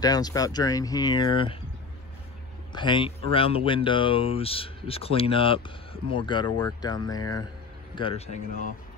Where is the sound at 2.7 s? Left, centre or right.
Centre.